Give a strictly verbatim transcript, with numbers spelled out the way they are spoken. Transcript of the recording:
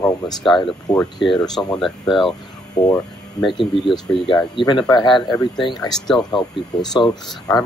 Homeless guy, the poor kid, or someone that fell, or making videos for you guys. Even if I had everything, I still help people. So I'm